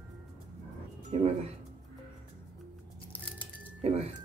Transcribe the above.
हे बघा, हे बघा.